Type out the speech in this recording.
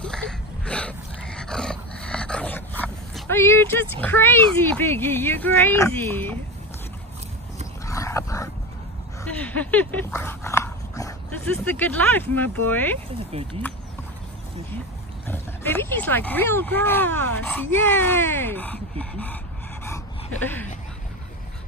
Are you just crazy, Piggy? You crazy. This is the good life, my boy. Maybe he's like real grass. Yay!